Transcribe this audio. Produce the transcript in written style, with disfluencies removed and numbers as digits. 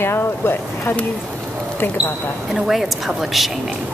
Out? How do you think about that? In a way, it's public shaming.